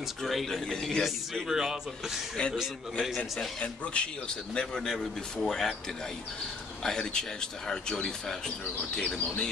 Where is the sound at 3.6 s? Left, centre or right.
Left; by 5.7 s centre.